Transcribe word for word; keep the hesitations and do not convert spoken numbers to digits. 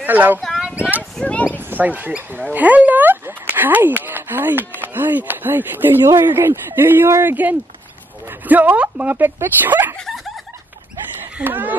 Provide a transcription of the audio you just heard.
Hello. Same shit, you know. Hello. Hi. Hi. Hi. Hi. There you are again. There you are again. Oo, mga pek picture. Hello.